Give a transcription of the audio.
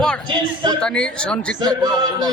પણ પોતાની સહનશીલતા ગુમાવશે.